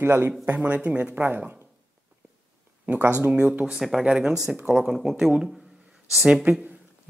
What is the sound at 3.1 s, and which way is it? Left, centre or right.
Speech, right.